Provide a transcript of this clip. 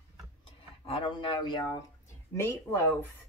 I don't know, y'all. Meatloaf.